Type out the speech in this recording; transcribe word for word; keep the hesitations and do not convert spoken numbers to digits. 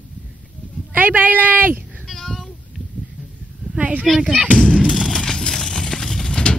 Hey Bailey! Hello. Right, he's gonna go.